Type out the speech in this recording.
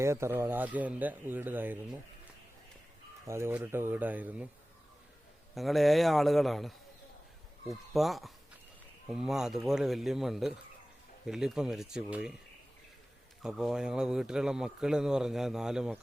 തറവാട്. ആദ്യം എന്റെ വീട് ഇതായിരുന്നു, ആദ്യം ഓടിട്ട വീടായിരുന്നു. ഞങ്ങൾ 7 ആളുകളാണ്. ഉപ്പ, ഉമ്മ, അതുപോലെ വല്യമ്മ ഉണ്ട്. വല്യപ്പ മരിച്ചു പോയി. അപ്പോൾ ഞങ്ങളെ വീട്ടിലുള്ള മക്കളെന്ന് പറഞ്ഞാൽ 4 മക്കൾ.